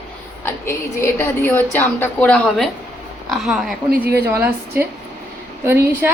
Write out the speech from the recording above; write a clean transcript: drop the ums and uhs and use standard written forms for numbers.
আর এই যে এটা দিয়ে হচ্ছে আমটা কোড়া হবে। আহা, এখনই জিভে জল আসছে। তো নিমিষা।